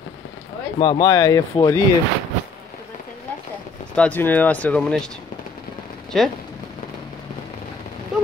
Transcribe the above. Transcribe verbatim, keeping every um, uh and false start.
Mamaia, Eforie. Stațiunile noastre românești. Ce?